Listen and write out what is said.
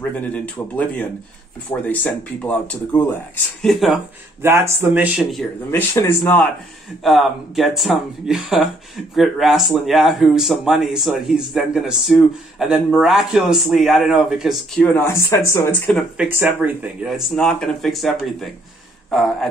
Driven it into oblivion before they send people out to the gulags. You know, that's the mission here. The mission is not get some Grit Rasslin Yahoo some money so that he's then going to sue, and then miraculously, I don't know, because QAnon said so, it's going to fix everything. You know, it's not going to fix everything. At